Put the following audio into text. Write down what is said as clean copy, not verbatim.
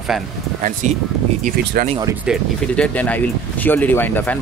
Fan and see if it's running or it's dead. If it is dead, then I will surely rewind the fan.